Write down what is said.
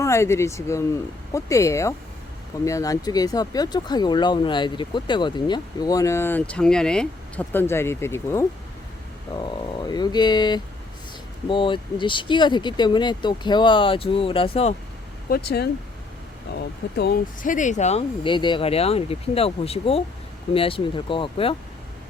아이들이 지금 꽃대예요. 보면 안쪽에서 뾰족하게 올라오는 아이들이 꽃대거든요. 요거는 작년에 졌던 자리들이고, 요게 뭐 이제 시기가 됐기 때문에 또 개화주라서 꽃은 보통 3대 이상 4대 가량 이렇게 핀다고 보시고 구매하시면 될 것 같고요.